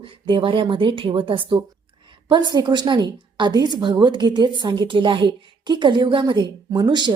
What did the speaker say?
देवाऱ्यामध्ये ठेवत असतो. पण श्रीकृष्णाने आधीच भगवद्गीतेत सांगितलेलं आहे की कलियुगामध्ये मनुष्य.